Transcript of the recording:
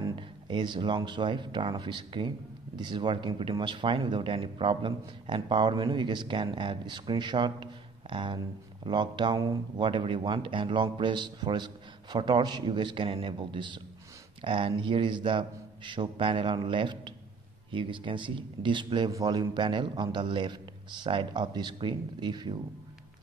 And is long swipe turn off screen. This is working pretty much fine without any problem. And power menu, you guys can add screenshot and lockdown, whatever you want. And long press for torch, you guys can enable this. And here is the show panel on left. You guys can see display volume panel on the left side of the screen. If you